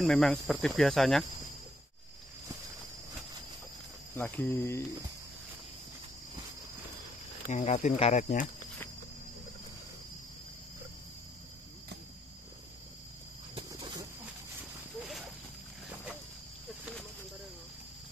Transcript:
Memang seperti biasanya, lagi ngangkatin karetnya.